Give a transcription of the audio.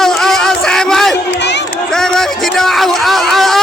เอา แซงไว้ แซงไว้ พี่จินดา เอา เอา เอา